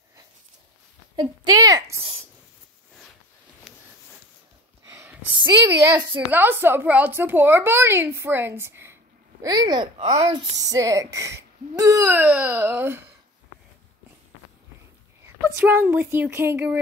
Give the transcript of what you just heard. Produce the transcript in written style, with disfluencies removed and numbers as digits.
Dance. CBS is also proud to support Barney and Friends. Even I'm sick. Bleh. What's wrong with you, Kangaroo?